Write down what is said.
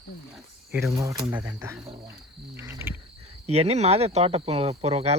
ఈడ ఇంకొకటి ఉండదంట. ఇవన్నీ మాదే తోట పూర్వకాలం.